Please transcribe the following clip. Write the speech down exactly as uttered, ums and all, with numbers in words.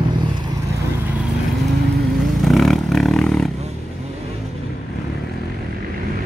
(no speech)